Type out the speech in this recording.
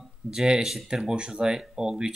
C eşittir boş uzay olduğu için.